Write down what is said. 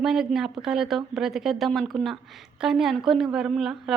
జ్ఞాపకాలతో బ్రతికేద్దాం అనుకున్నా. కానీ అనుకోని వరంలా.